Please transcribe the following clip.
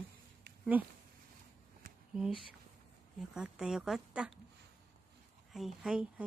ね。よいしょ。よかったよかった。はいはいはい。